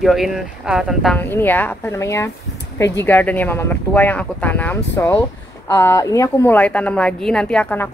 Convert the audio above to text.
Videoin tentang ini ya, apa namanya, veggie garden ya mama mertua yang aku tanam. So ini aku mulai tanam lagi, nanti akan aku